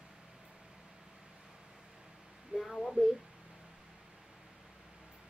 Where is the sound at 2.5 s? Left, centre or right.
Right.